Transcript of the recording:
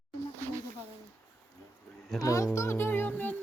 Hello.